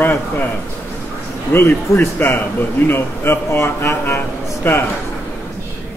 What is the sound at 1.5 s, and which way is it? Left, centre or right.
Speech, left.